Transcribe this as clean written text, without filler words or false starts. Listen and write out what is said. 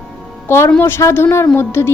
কর্মসাধনার মধ্য দিয়ে।